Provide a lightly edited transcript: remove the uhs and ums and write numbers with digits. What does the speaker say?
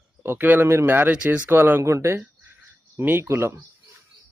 ఒకవేళ మీరు మ్యారేజ్ చేసుకోవాలనుకుంటే మీ కులం.